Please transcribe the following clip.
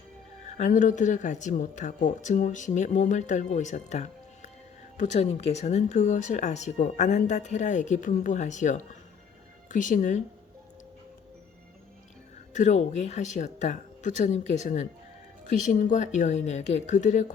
안으로 들어가지 못하고 증오심에 몸을 떨고 있었다. 부처님께서는 그것을 아시고 아난다 테라에게 분부하시어 귀신을 들어오게 하시었다. 부처님께서는 귀신과 여인에게 그들의